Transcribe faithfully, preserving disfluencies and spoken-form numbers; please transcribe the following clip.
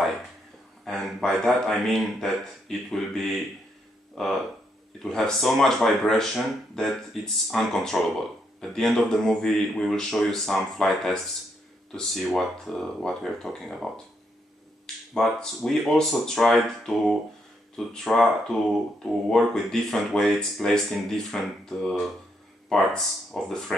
And by that I mean that it will be, uh, it will have so much vibration that it's uncontrollable. At the end of the movie we will show you some flight tests to see what, uh, what we are talking about. But we also tried to, to try to, to work with different weights placed in different uh, parts of the frame.